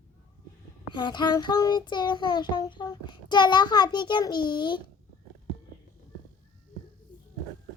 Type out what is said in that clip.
หาทางเข้าไม่เจอหาทางเข้า เจอแล้วค่ะพี่แก้มอี